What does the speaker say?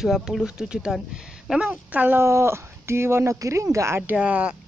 27 tahun. Memang kalau di Wonogiri nggak ada.